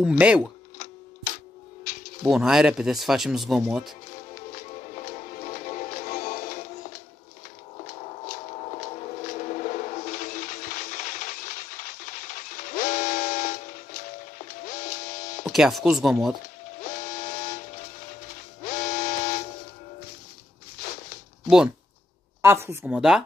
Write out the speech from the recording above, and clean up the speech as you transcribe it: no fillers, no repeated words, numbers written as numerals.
Meu! Bun, hai repede să facem zgomot. Ok, a făcut zgomot. Bun. A făcut zgomot, da?